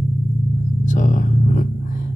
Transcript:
So,